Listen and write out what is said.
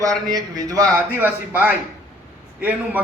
પરિવારની એક વિધવા આદિવાસી બાઈ એનું.